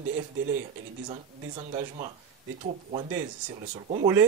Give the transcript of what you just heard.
Des FDLR et le désengagement des troupes rwandaises sur le sol congolais.